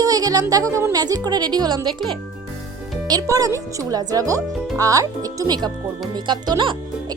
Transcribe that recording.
হয়ে গেলাম। দেখো কেমন ম্যাজিক করে রেডি হলাম, দেখলে? এরপর আমি চুল আঁচড়াবো আর একটু মেকআপ করব। মেকআপ তো না,